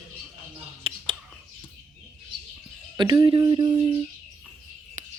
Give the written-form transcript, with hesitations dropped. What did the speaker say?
Aduh, aduh, aduh.